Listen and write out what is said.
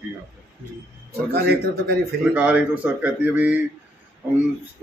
यहाँ पे। जी, सरकार एक तरफ तो कह रही फ्री, सरकार एक तरफ सब कहती है भी हम।